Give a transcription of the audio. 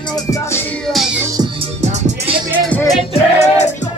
Arriba, ¿no? Bien, bien, bien.